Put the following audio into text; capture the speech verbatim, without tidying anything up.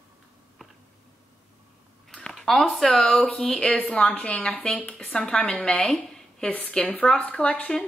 Also, he is launching, I think sometime in May, his Skin Frost collection.